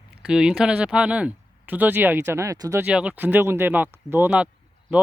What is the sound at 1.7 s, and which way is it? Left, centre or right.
Speech, right.